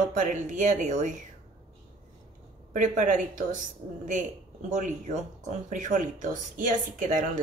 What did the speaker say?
Para el día de hoy, preparaditos de bolillo con frijolitos, y así quedaron.